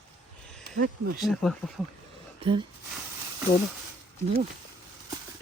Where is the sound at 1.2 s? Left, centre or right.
Centre.